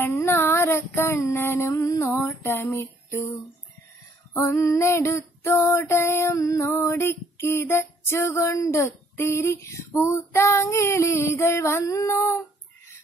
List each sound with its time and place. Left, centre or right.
0.0 s female singing: left
4.4 s female singing: left